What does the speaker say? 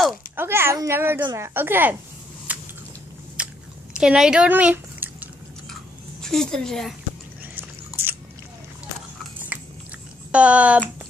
Okay, I've never done that. Okay. Can I do it with me? Truth or dare?